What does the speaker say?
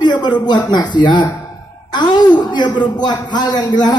Dia berbuat maksiat, au dia berbuat hal yang dilarang.